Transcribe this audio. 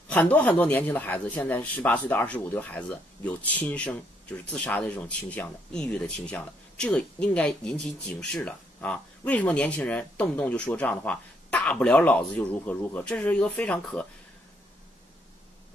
很多很多年轻的孩子，现在18岁到25岁的孩子有轻生，就是自杀的这种倾向的，抑郁的倾向的，这个应该引起警示了啊！为什么年轻人动不动就说这样的话？大不了老子就如何如何，这是一个非常可。